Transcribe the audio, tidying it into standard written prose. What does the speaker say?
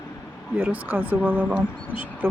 Я розказувала вам про